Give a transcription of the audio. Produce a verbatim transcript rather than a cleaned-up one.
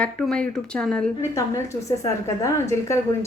Back to my YouTube channel. Thumbnail చూసేసారు కదా, జీలకర్ర గురించి.